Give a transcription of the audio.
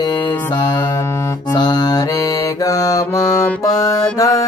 सा, सा रे ग म प ध।